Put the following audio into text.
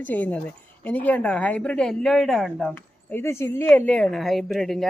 ചെയ്യുന്നത്. എനിക്ക് കണ്ടോ ഹൈബ്രിഡ് യെല്ലോയുടെ കണ്ടോ, ഇത് ചില്ലി യെല്ലോയാണ് ഹൈബ്രിഡിന്റെ.